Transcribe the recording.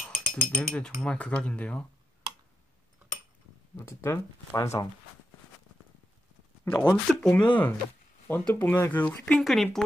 냄새는 정말 극악인데요. 어쨌든 완성. 근데 언뜻 보면 그 휘핑크림.